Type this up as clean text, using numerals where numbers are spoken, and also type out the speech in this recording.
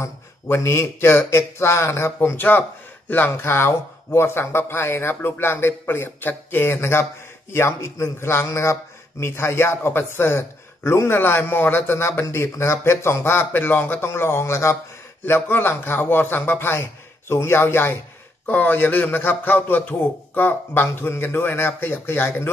วันนี้เจอเอ็กซ่านะครับผมชอบหลังขาววัวสังประภัยนะครับรูปร่างได้เปรียบชัดเจนนะครับย้ำอีกหนึ่งครั้งนะครับมีทายาทอประเสริฐลุงนารายณ์มรัตนบัณฑิตนะครับเพชรสองภาคเป็นรองก็ต้องลองแล้วครับแล้วก็หลังขาววอสังประภัยสูงยาวใหญ่ก็อย่าลืมนะครับเข้าตัวถูกก็บังทุนกันด้วยนะครับขยับขยายกันด้วย